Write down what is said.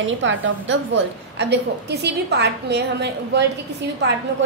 Any part of the world. अब देखो, किसी भी पार्ट में, हमें वर्ल्ड के किसी भी पार्ट में कोई।